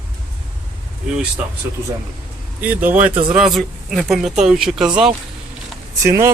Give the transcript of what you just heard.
І ось там всю ту землю. І давайте зразу, не пам'ятаю, чи казав, ціна.